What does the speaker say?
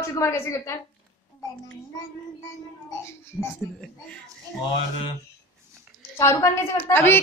अक्षय कुमार कैसे करता है? और शाहरुख खान कैसे करता है? अभी।